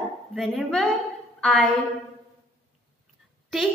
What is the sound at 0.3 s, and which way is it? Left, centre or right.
A woman's voice, centre.